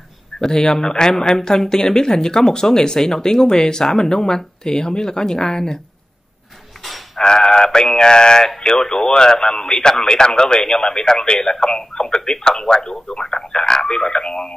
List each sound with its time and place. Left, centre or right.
0.4 s speech: centre
7.2 s speech: left